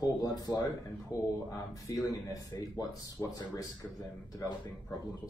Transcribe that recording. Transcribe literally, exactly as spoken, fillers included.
Poor blood flow and poor um, feeling in their feet, what's, what's the risk of them developing problems?